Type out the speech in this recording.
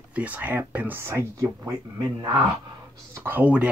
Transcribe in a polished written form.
This happens, say it with me now. It's Kodak.